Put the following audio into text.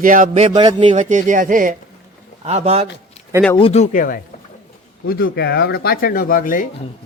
જે આ બે બળદની વચ્ચે જે આ છે આ ભાગ, એને ઊધું કહેવાય, ઊધું કહેવાય. આપણે પાછળનો ભાગ લઈ.